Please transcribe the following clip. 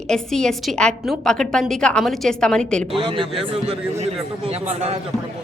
SC ST యాక్ట్ను పకడ్బందీగా అమలు చేస్తామని తెలిపారు. మీకు ఏమేమి జరిగింది, మీరు ఎట్ట పోతున్నారు చెప్పడం.